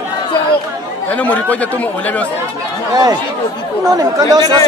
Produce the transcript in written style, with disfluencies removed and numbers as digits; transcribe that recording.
Yaani murikoje tu ulebyo. None mkanda.